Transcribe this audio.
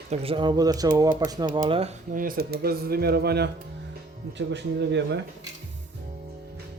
Także albo zaczęło łapać na wale. No niestety, no bez wymiarowania niczego się nie dowiemy.